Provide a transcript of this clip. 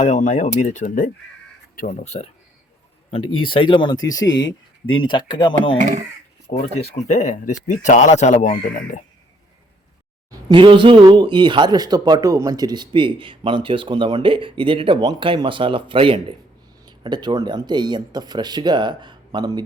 ఉన్నాయో మీరే చూడండి. చూడండి ఒకసారి. అంటే ఈ సైజులో మనం తీసి దీన్ని చక్కగా మనం కూర చేసుకుంటే రెసిపీ చాలా చాలా బాగుంటుందండి. ఈరోజు ఈ హార్వెస్ట్తో పాటు మంచి రెసిపీ మనం చేసుకుందామండి. ఇదేంటంటే వంకాయ మసాలా ఫ్రై అండి. అంటే చూడండి, అంతే ఎంత ఫ్రెష్గా మనం.